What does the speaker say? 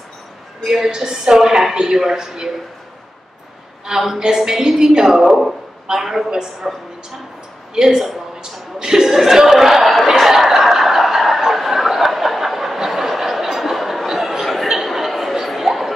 We are just so happy you are here. As many of you know, Myra was our only child. Is our only child. She's still around. Yeah.